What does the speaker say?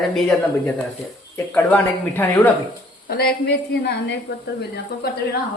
બે જાતના ભજીયા તળશે, એક કડવા અને એક મીઠા, એવું નથી? એટલે એક મેથીના અને એક પત્તર વેલીના, કોઈ પત્તર ના.